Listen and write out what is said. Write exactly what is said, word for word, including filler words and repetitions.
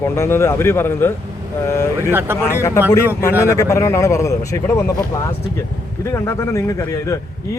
കൊണ്ടുവന്നത് അവർ പറഞ്ഞത് ആ, ഇത് കട്ടപ്പൊടിയും മണ്ണെന്നൊക്കെ പറഞ്ഞുകൊണ്ടാണ് പറഞ്ഞത്. പക്ഷേ ഇവിടെ വന്നപ്പോൾ പ്ലാസ്റ്റിക്. ഇത് കണ്ടാൽ തന്നെ നിങ്ങൾക്കറിയാം, ഇത് ഈ.